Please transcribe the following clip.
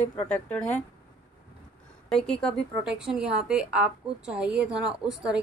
Protected हैं। तरीके का भी प्रोटेक्शन यहाँ पे आपको चाहिए था ना, उस तरह।